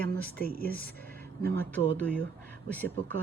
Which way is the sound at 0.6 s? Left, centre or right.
Centre.